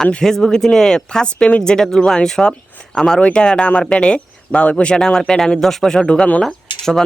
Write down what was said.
আমি ফেসবুকে তিনি ফার্স্ট পেমেন্ট যেটা তুলবো, আমি সব আমার ওই টাকাটা আমার প্যাডে বা ওই পয়সাটা আমার প্যাডে আমি 10 পয়সা ঢুকাবো না, সব।